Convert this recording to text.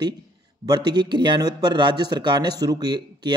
भर्ती की क्रियान्वित पर राज्य सरकार ने शुरू किया।